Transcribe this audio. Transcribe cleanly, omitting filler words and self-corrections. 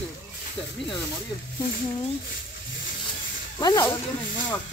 Termina de morir. Bueno. Ya vienen nuevas.